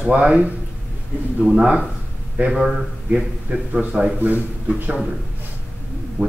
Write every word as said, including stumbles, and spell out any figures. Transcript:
Why do not ever give tetracycline to children.